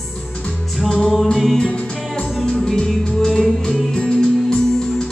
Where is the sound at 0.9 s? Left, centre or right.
Centre.